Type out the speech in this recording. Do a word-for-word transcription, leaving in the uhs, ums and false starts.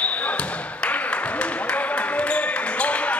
Well done, David.